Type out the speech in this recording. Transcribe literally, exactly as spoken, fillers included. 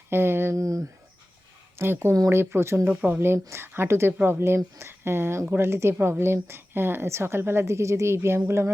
কোমরে প্রচণ্ড প্রবলেম, হাঁটুতে প্রবলেম, গোড়ালিতে প্রবলেম, সকালবেলার দিকে যদি এই ব্যায়ামগুলো আমরা।